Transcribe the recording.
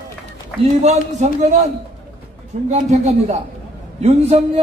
이번 선거는 중간평가입니다. 윤석열.